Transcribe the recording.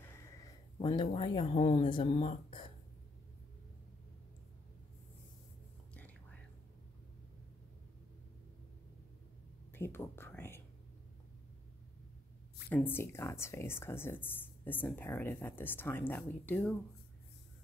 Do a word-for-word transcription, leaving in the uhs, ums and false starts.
Wonder why your home is a muck. Anyway, people pray and seek God's face, 'cause it's, it's imperative at this time that we do.